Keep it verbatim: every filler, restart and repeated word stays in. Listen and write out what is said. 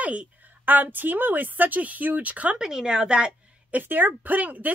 Um, Temu is such a huge company now that if they're putting this